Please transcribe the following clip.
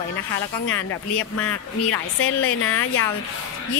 นะคะ แล้วก็งานแบบเรียบมาก มีหลายเส้นเลยนะ ยาว